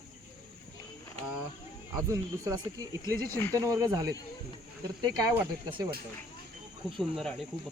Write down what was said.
अजून दुसरं असं की इथले जे चिंतन वर्ग झालेत तर ते काय वाटतात, कसे वाटतात? खूप सुंदर आणि खूप.